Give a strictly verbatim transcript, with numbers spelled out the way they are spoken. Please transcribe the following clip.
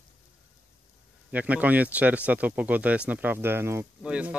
Jak na koniec czerwca to pogoda jest naprawdę no, No jest.